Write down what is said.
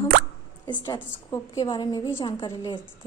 हम स्टेथोस्कोप के बारे में भी जानकारी लेते।